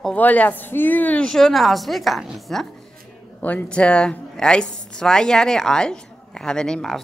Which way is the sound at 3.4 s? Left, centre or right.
Left.